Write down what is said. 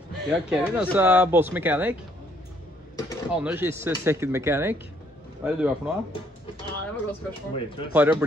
Ja, Kevin, altså boss mechanic. Anders is second mechanic. Hva er det du er for noe? Ja, det var et godt spørsmål. Paraply.